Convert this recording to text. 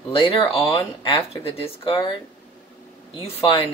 Later on, after the discard, you find